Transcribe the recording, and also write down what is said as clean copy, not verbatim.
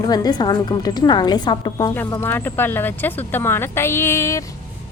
வந்து சாமி கும்பிட்டுட்டு நாங்களே சாப்பிட்டுப்போம். நம்ம மாட்டுப்பாலில் வச்ச சுத்தமான தயிர்.